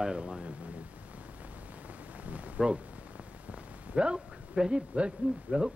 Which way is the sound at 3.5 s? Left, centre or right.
Right.